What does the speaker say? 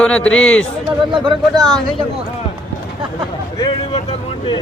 30.